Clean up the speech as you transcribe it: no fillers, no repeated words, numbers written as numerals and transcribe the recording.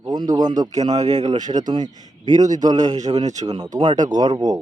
বন্ধু বান্ধব কেন এগিয়ে গেল সেটা তুমি বিরোধী দলের হিসেবে নিচ্ছ কেন? তোমার এটা গর্ব।